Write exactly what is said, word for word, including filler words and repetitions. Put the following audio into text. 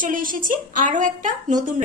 চলে এসেছি আরও একটা নতুন।